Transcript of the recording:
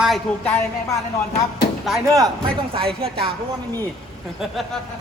ถูกใจแม่บ้านแน่นอนครับ liner ไม่ต้องใส่เชื่อจ่าเพราะว่าไม่มี